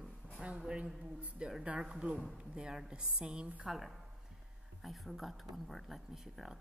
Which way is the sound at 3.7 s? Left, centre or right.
Centre.